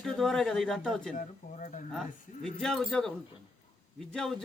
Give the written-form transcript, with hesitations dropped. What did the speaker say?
ద్వారా కదా ఇదంతా వచ్చింది. విద్యా ఉద్యోగ.